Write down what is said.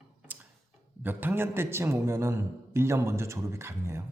몇 학년 때쯤 오면은 1년 먼저 졸업이 가능해요?